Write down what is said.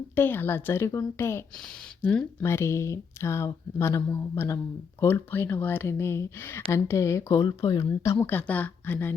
అలా జరుగుంటే మరి మనం కోల్పోయిన వారిని అంటే కోల్పోయి ఉంటాము కదా అని.